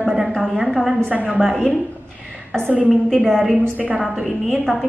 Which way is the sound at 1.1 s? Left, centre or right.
Right.